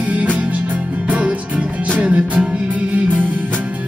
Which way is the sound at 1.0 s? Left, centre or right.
Right.